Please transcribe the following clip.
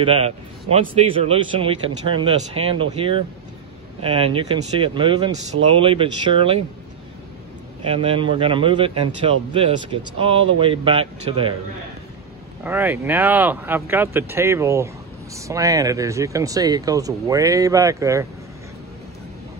That. Once these are loosened, we can turn this handle here, and you can see it moving slowly but surely. And then we're going to move it until this gets all the way back to there. All right, now I've got the table slanted. As you can see, it goes way back there.